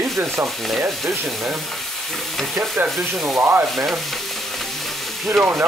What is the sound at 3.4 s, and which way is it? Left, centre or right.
Sanding, right.